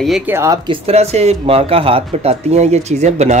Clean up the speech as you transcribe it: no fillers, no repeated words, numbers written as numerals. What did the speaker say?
ये कि आप किस तरह से माँ का हाथ बटाती हैं, ये चीज़ें बना।